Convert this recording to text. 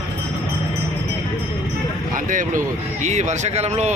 అంటే ఇప్పుడు ఈ వర్షాకాలంలో.